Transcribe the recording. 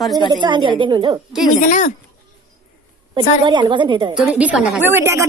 उहिले देख्छ, आन्टीहरूले देख्नुहुन्छ हौ। बुझ्दैन। गरिहाल्नुपर्छ नि फेरि त। 24 घन्टा।